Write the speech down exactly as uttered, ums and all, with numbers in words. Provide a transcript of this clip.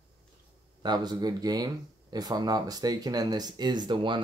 That was a good game, if I'm not mistaken, and this is the one.